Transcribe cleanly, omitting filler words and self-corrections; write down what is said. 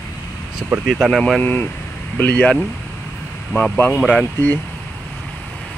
Seperti tanaman belian, mabang, meranti.